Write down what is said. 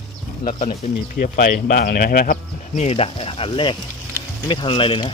แล้วก็เนี่ยจะมีเพี้ยไฟบ้างเห็นไหมครับ นี่ดักอันแรก ไม่ทันอะไรเลยนะ